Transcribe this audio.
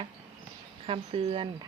คำเตือน